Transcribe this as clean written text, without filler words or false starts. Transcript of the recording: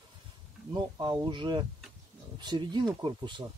Ну а уже в середину корпуса.